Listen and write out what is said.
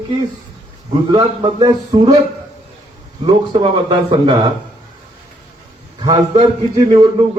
की गुजरातमधल्या सुरत लोकसभा मतदारसंघात खासदारकीची निवडणूक.